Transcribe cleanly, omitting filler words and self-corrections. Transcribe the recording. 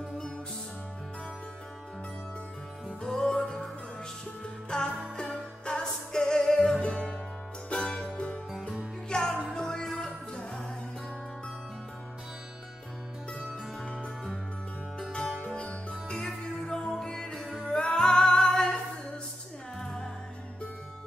For the question I am asking, you gotta know you'll die if you don't get it right this time.